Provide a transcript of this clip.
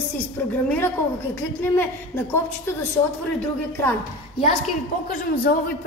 Се испрограмира кога ќе кликнеме на копчето да се отвори друг екран. Јас ќе ви покажам за овој.